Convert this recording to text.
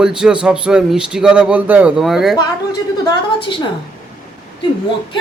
বলছো সবসময় মিষ্টি কথা বলতে হবে তোমাকে। পা টলছে, তুই তো দাঁড়াতে পারছিস না, তুই মদ খেয়ে।